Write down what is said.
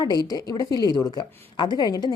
Date ഇവിടെ fill ചെയ്ത് കൊടുക്കുക. അത് കഴിഞ്ഞിട്ട്.